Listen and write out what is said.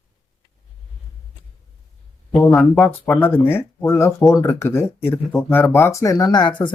Phone unbox பண்ணதுமே உள்ள phone இருக்குது, இருக்கட்டும். வேறு பாக்ஸில் என்னென்ன.